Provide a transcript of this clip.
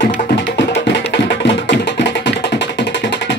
(no speech)